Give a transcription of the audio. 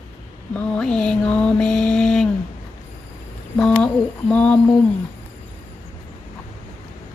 มอแองอแมง มออุมอมุม